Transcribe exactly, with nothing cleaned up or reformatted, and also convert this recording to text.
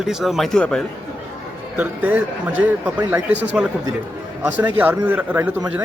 माहिती व्हायला पाहिजे. तर ते म्हणजे पप्पांनी लाईफ लेसन्स मला खूप दिले. असं नाही की आर्मीमध्ये राहिलो तो म्हणजे नाही.